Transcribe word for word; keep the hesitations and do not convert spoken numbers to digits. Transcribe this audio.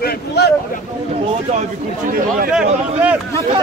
Polat abi kurşun.